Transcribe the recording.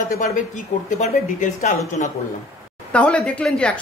পারবে, কি করতে পারবে, ডিটেলসটা আলোচনা করলাম। তাহলে দেখলেন যে।